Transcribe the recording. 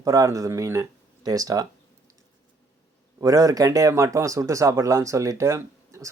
சூப்பராக இருந்தது மீன் டேஸ்ட்டாக. ஒரே ஒரு கெண்டையை மட்டும் சுட்டு சாப்பிடலான்னு சொல்லிட்டு.